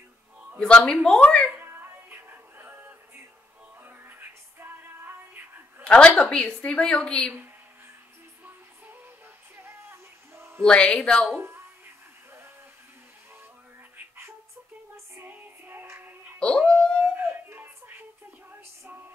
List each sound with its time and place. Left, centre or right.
0.6 s a woman's voice: centre
1.5 s music: right
5.9 s a woman's voice: centre
9.6 s a sound: right
10.6 s a woman's voice: centre
11.3 s a sound: right
15.1 s music: right
16.3 s dog: centre
17.0 s music: right